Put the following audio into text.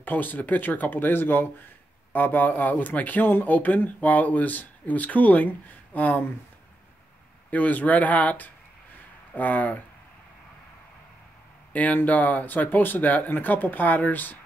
Posted a picture a couple days ago about with my kiln open while it was cooling. It was red hot, and so I posted that, and a couple potters.